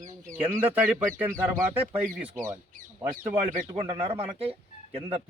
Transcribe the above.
కింద తడి పట్టిన తర్వాతే పైకి తీసుకోవాలి. ఫస్ట్ వాళ్ళు పెట్టుకుంటున్నారు, మనకి కింద.